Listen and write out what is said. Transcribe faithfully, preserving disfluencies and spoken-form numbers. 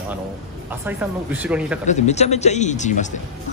あの浅井さんの後ろにいたから。だってめちゃめちゃいい位置いましたよ。